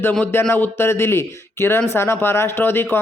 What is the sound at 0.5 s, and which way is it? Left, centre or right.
Speech, left.